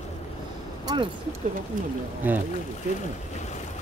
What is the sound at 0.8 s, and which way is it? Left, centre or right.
Vehicle, right.